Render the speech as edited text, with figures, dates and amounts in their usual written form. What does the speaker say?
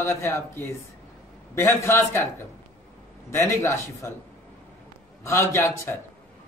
स्वागत है आपके इस बेहद खास कार्यक्रम दैनिक राशिफल भाग्याक्षर।